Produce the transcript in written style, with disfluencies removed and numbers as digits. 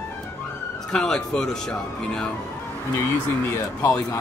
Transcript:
It's kind of like Photoshop, you know, when you're using the polygon